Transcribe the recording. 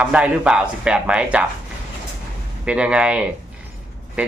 ำได้หรือเปล่า 18 หมายจับ เป็นยังไง เป็น